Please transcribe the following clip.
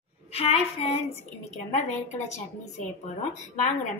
Hi friends, இன்றைக்கி நம்ம வேர்க்கடலை சட்னி செய்ய போகிறோம். வாங்க நம்ம.